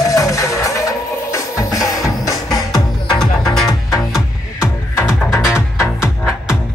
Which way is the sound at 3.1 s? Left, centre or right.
Centre.